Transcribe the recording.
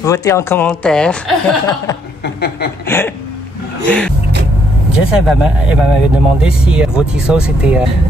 Votez en commentaire. Jess, elle m'avait demandé si Votiso c'était.